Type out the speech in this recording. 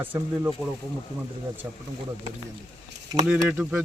అసెంబ్లీలో కూడా ఉప ముఖ్యమంత్రి గారు చెప్పడం కూడా జరిగింది. కూలీ రేటు.